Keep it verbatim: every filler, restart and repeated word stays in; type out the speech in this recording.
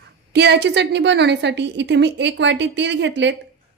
तिळाची चटणी बनवण्यासाठी इथे मी एक वाटी तीळ घेतलेत.